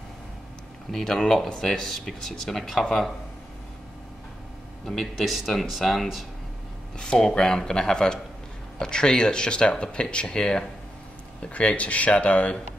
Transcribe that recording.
I need a lot of this because it's going to cover the mid-distance and the foreground. I'm going to have a tree that's just out of the picture here that creates a shadow.